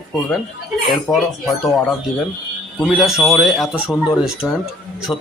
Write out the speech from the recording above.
করবেন, এরপর হয়তো অর্ডার দিবেন। কুমিল্লা শহরে এত সুন্দর রেস্টুরেন্ট।